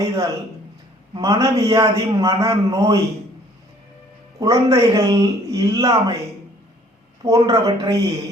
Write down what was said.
மனவியாதி, மனநோய், குழந்தைகள் இல்லாமை போன்றவற்றை.